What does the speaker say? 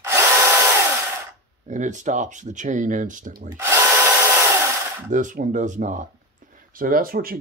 And it stops the chain instantly. This one does not. So that's what you